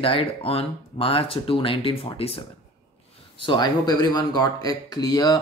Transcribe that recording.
Died on March 2, 1947. So I hope everyone got a clear